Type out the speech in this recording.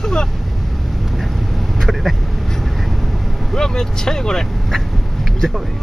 取れない。うわ、めっちゃいいこれ。